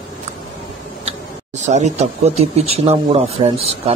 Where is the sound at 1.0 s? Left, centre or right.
Right.